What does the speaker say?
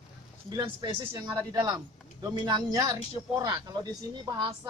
9 spesies yang ada di dalam. Dominannya Rhizophora. Kalau di sini bahasa